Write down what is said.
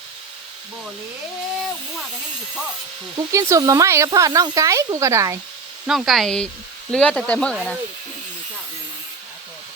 บ่แล้วงัวก็ยังอยู่คอก กูกินซุปหน่อไม้กับทอดน่องไก่กูก็ได้ น่องไก่เหลือตั้งแต่มื้อนะ มื้อเช้านี่นะ